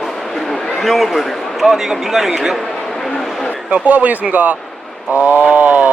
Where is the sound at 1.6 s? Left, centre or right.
Centre.